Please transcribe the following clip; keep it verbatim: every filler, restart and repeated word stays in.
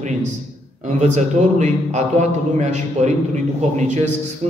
Prins, învățătorului a toată lumea și părintului duhovnicesc Sfânt.